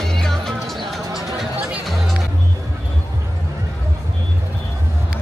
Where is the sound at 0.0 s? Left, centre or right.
Centre.